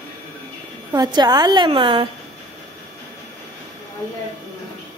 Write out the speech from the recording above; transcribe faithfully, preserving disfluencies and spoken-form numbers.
Ma cha ale ma.